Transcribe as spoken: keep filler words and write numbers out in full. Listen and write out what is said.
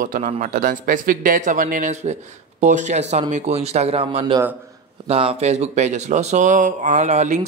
అనమాట. దాని specific dates అవన్నీ నేను పోస్ట్ చేస్తాను మీకు ఇన్స్టాగ్రామ్ అండ్ నా ఫేస్బుక్ పేజెస్లో. సో ఆ లింక్స్.